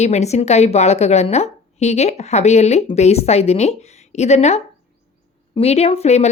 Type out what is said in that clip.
ಈ ಮೆಣಸಿನಕಾಯಿ ಬಾಳಕಗಳನ್ನು ಹೀಗೆ ಹಬೆಯಲ್ಲಿ ಬೇಯಿಸ್ತಾ ಇದ್ದೀನಿ. ಇದನ್ನು ಮೀಡಿಯಮ್ ಫ್ಲೇಮಲ್ಲಿ.